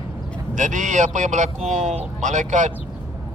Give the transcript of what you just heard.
Jadi apa yang berlaku, malaikat